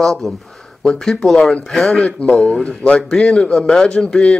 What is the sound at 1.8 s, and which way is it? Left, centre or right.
Speech, left.